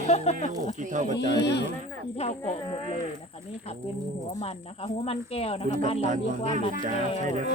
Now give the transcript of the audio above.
โอ้ขี้เถ้ากระจายเลยเนาะ ที่เท่าเกาะหมดเลยนะคะ นี่ค่ะเป็นหัวมันนะคะ หัวมันแก้วนะคะ บ้านเราเรียกว่ามันแก้ว ใช่แล้ว